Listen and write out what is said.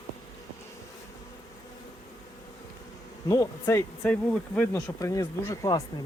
Ну, цей вулик видно, що приніс дуже класний.